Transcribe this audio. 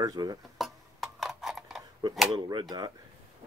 With it, with my little red dot.